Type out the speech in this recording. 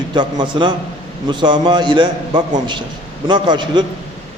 Takmasına müsamaha ile bakmamışlar. Buna karşılık.